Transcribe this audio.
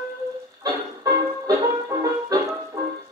(no speech)